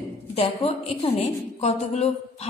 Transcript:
দেখো, এখানে কতগুলো।